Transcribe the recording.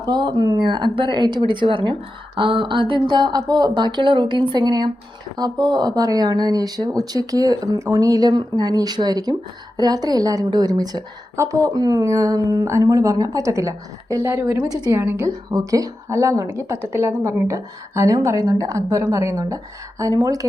അപ്പോൾ അക്ബർ ഏറ്റുപിടിച്ച് പറഞ്ഞു, അതെന്താ അപ്പോൾ ബാക്കിയുള്ള റൂട്ടീൻസ് എങ്ങനെയാണ്? അപ്പോൾ പറയുകയാണ് അനീഷ്, ഉച്ചയ്ക്ക് ഒനിയിലും അനീഷും ആയിരിക്കും, രാത്രി എല്ലാവരും കൂടി ഒരുമിച്ച്. അപ്പോൾ അനുമോൾ പറഞ്ഞു പറ്റത്തില്ല, എല്ലാവരും ഒരുമിച്ച് ചെയ്യുകയാണെങ്കിൽ ഓക്കെ, അല്ലാന്നുണ്ടെങ്കിൽ പറ്റത്തില്ല എന്നും പറഞ്ഞിട്ട് അനുവും പറയുന്നുണ്ട്, അക്ബറും പറയുന്നുണ്ട്. അനുമോൾ.